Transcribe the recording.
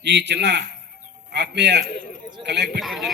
ఈ చిన్న ఆత్మీయ కలయిక పెట్టుకోవడం.